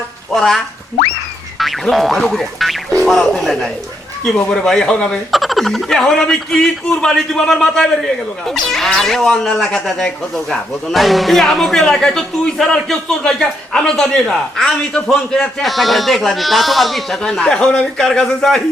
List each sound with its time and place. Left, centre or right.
0.3 s speech: centre
4.4 s speech: centre
5.3 s speech: centre
17.2 s speech: centre